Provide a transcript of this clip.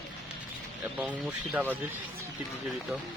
এবং মুর্শিদাবাদের স্মৃতি বিজড়িত।